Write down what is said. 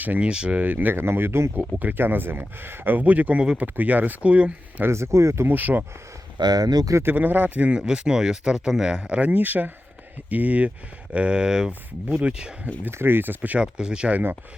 Ніж, на мою думку, укриття на зиму. В будь-якому випадку я ризикую, тому що неукритий виноград, він весною стартане раніше і відкриються спочатку, звичайно,